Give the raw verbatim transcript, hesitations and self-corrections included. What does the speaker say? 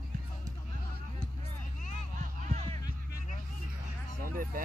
Send it back.